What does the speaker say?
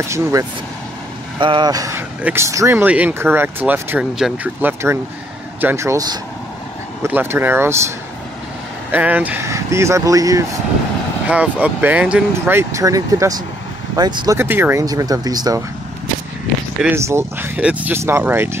With extremely incorrect left turn gentrals with left turn arrows, and these, I believe, have abandoned right turn incandescent lights. Look at the arrangement of these though. It's just not right.